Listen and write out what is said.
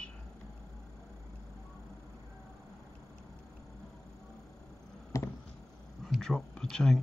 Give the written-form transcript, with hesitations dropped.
And drop the tank.